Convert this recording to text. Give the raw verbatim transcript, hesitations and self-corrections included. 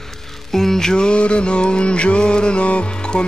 Un giorno, un giorno come.